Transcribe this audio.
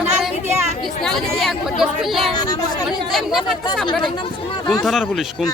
বিছনাল দিয়া ঘর খুললে মানে যেমনি পারতেছে আমরা। কোন থানার পুলিশ? কোন?